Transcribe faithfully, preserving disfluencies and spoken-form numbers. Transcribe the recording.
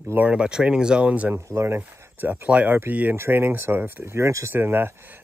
Learn about training zones and learning to apply R P E in training. So if, if you're interested in that,